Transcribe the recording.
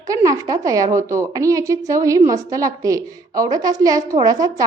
नाश्ता तयार होतो आणि याची चवही मस्त लागते. आवडत असल्यास थोडासा.